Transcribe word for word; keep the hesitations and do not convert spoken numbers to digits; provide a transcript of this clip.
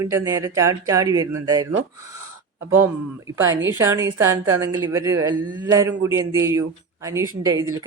നേരെ ചാടി ചാടി വരുന്നുണ്ടായിരുന്നു. അപ്പം ഇപ്പം അനീഷാണ് ഈ സ്ഥാനത്താണെങ്കിൽ ഇവർ എല്ലാവരും കൂടി എന്ത് ചെയ്യൂ, അനീഷിന്റെ ഇതിൽ.